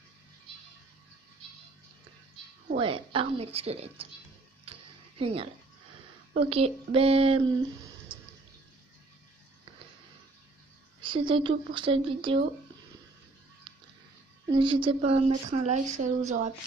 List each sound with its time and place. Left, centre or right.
2.8 s speech: centre
4.6 s a sound: centre
6.3 s speech: centre
11.1 s speech: centre
14.5 s speech: centre